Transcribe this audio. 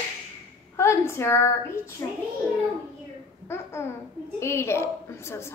Hunter, eat your food. Eat it. I'm so sorry.